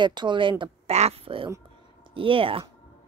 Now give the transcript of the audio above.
A toilet in the bathroom. Yeah.